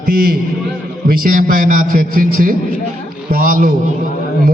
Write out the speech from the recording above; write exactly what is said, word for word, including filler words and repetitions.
ప్రతి విషయం పైన చర్చించి వాళ్ళు.